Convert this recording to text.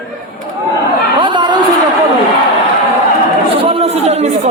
ও দারুণ সুযোগ, সুবর্ণ সুযোগ মিস।